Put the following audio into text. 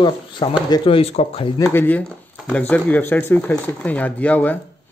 आप सामान देख रहे हो, इसको आप खरीदने के लिए लक्सर की वेबसाइट से भी खरीद सकते हैं, यहाँ दिया हुआ है।